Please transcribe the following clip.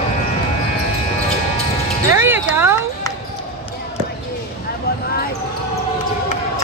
There you go.